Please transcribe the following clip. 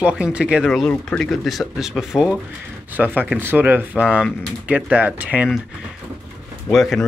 Flocking together a little pretty good this before, so if I can sort of get that 10 working.